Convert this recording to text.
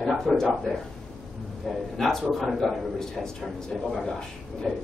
And that put a dot there. Okay, and that's what kind of got everybody's heads turned and saying, oh my gosh, okay,